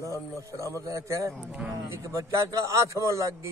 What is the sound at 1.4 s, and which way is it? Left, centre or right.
Speech, centre.